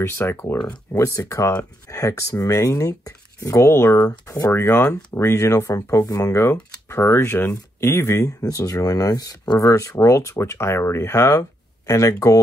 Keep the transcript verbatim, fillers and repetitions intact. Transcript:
Recycler, Whimsicott, Hexmaniac, Goler, Porygon, Regional from Pokemon Go, Persian, Eevee, this was really nice, Reverse Ralts, which I already have, and a Gold.